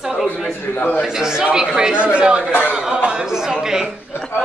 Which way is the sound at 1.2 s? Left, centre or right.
Centre.